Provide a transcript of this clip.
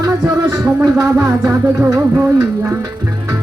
নামাজের সময় বাবা যাবে গো হইয়া।